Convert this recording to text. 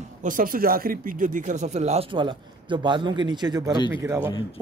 और सबसे जो आखिरी पीक जो दिख रहा है, सबसे लास्ट वाला, जो बादलों के नीचे जो बर्फ में गिरा हुआ,